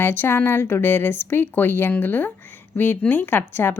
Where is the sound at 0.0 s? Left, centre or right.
Left.